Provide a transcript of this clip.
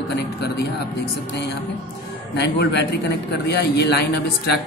Connect कर दिया, आप देख सकते हैं यहाँ पे 9 volt battery connect कर दिया। ये लाइन अब एक्सट्रैक्ट।